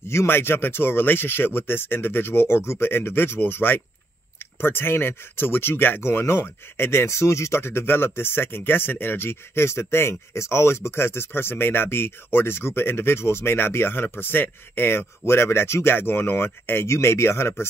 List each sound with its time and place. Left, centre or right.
0.1 s speech: left